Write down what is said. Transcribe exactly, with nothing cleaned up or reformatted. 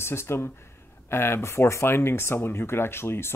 System uh, before finding someone who could actually.